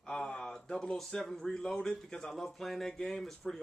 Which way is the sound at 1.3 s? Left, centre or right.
Centre.